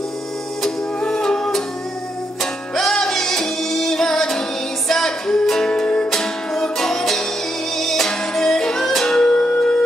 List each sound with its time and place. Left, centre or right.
0.6 s music: centre
2.7 s music: centre